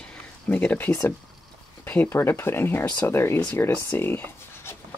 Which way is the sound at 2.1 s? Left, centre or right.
Left.